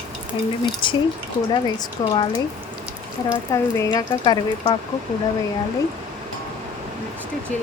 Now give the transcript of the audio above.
ఎండుమిర్చి కూడా వేసుకోవాలి. తర్వాత అవి వేగాక కరివేపాకు కూడా వేయాలి. నెక్స్ట్.